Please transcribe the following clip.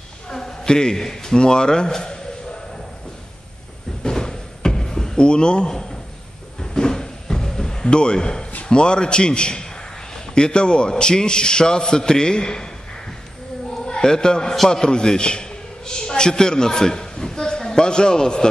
3. Moară. 1, 2. Moară 5. Итого 5, 6, 3. Это 40. 14. Пожалуйста.